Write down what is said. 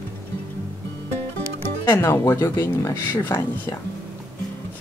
现在呢，我就给你们示范一下。